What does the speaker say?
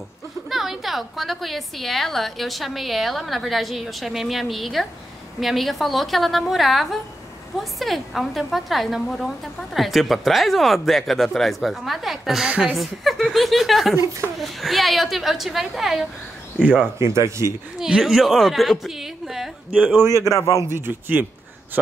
Não, então, quando eu conheci ela, eu chamei ela, na verdade, eu chamei minha amiga. Minha amiga falou que ela namorava você há um tempo atrás, namorou um tempo atrás. Um tempo atrás ou uma década atrás, quase? Há uma década, né? Faz mil anos. E aí eu tive a ideia. E ó, quem tá aqui. E eu ó, aqui, né? Eu ia gravar um vídeo aqui.